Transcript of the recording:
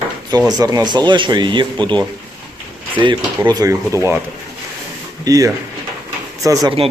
Цього зерна залишу і їх буду цією кукурудзою годувати. І це зерно.